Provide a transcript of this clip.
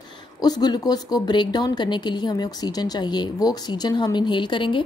उस ग्लूकोज को break down करने के लिए हमें ऑक्सीजन चाहिए। वो ऑक्सीजन हम इनहेल करेंगे।